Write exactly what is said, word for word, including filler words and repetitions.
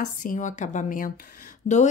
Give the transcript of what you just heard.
Assim o acabamento do